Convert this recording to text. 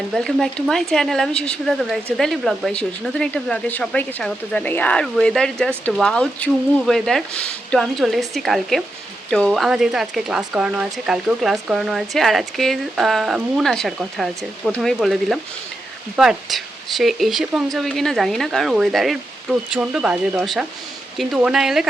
Welcome back to my channel. আমি সুস্মিতা, তোমরা দেখছো daily blog by সুস। নতুন একটা ব্লগে সবাইকে স্বাগত জানাই। আর weather just wow, চুমু ওয়েদার। তো আমি চলে এসেছি কালকে। তো আমার যেহেতু আজকে ক্লাস করানো আছে, কালকেও ক্লাস করানো আছে, আর আজকে মুন আসার কথা আছে, প্রথমেই বলে দিলাম। বাট সে এসে পৌঁছাবে কিনা জানি না, কারণ ওয়েদারের প্রচণ্ড বাজে দশা। কিন্তু ও না এলে।